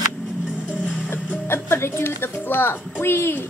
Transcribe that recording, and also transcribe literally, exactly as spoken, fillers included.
I put it to the flop. We.